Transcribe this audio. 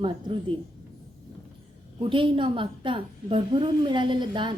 मातृदिन. कुठेही न मागता भरभरून मिळालेलं दान.